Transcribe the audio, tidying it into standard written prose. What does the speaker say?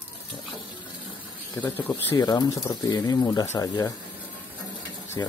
Kita cukup siram seperti ini, mudah saja.